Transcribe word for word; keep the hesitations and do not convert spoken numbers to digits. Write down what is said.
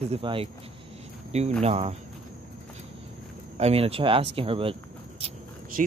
Because if I do, nah. I mean, I try asking her, but she